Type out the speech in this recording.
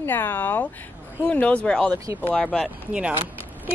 Now, who knows where all the people are, but you know.